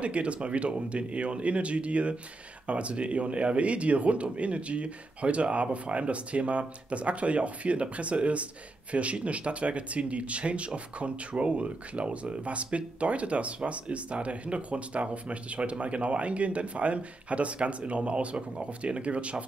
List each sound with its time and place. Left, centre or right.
0.0 s speech: right